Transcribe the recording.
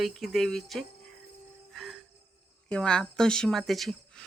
की देवीचे किंवा तुळशी मातेची.